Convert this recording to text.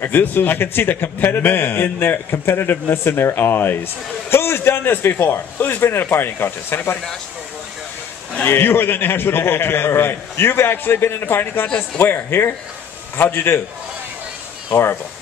This is I can see the competitiveness in their eyes. Who's done this before? Who's been in a pie eating contest? Anybody? Yeah. You are the national world champion. Right. You've actually been in a pie eating contest? Where? Here? How'd you do? Horrible.